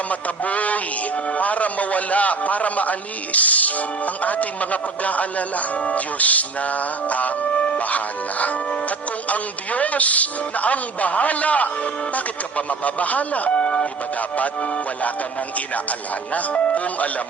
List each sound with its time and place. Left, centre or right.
0.1 s speech: left
14.2 s speech: left